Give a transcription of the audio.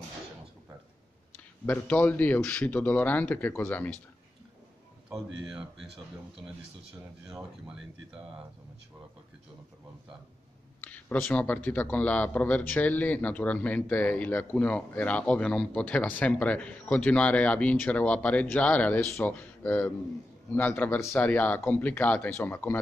Non ci siamo scoperti. Bertoldi è uscito dolorante, che cos'ha, mister? Bertoldi penso abbia avuto una distorsione al ginocchio, ma l'entità, insomma, ci vorrà qualche giorno per valutarlo. Prossima partita con la Pro Vercelli, naturalmente il Cuneo era ovvio, non poteva sempre continuare a vincere o a pareggiare, adesso un'altra avversaria complicata, insomma, come